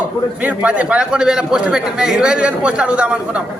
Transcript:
మీరు 11,000 పోస్టులు పెట్టి మేము 25,000 పోస్టులు అడుగుదాం అనుకున్నాం.